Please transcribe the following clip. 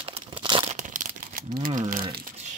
Alright.